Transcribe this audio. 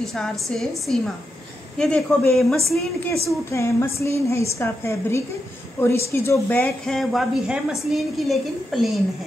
हिसार से सीमा। ये देखो बे, मसलिन के सूट हैं, मसलिन है इसका फैब्रिक, और इसकी जो बैक है वह भी है मसलिन की, लेकिन प्लेन है।